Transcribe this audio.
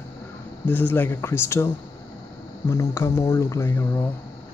This is like a crystal. Manuka more look like a raw.